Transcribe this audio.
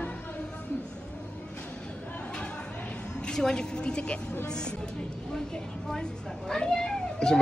250 tickets.